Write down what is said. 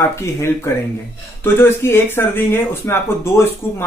आपकी हेल्प करेंगे। तो जो इसकी एक सर्विंग है उसमें आपको 2 स्कूप।